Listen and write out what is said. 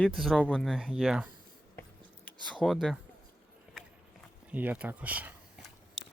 Зроблений, є сходи, є також.